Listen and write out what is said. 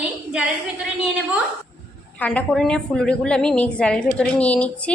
জারের ভেতরে নিয়ে নেব। ঠান্ডা করে নেওয়া ফুলুরিগুলো আমি মিক্স জারের ভেতরে নিয়ে নিচ্ছি।